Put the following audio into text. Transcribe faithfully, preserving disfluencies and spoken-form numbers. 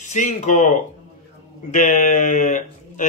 cinco de